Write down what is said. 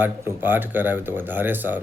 પાઠનું પાઠ કરાવે તો વધારે સારું.